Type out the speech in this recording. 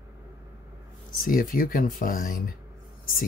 See if you can find C.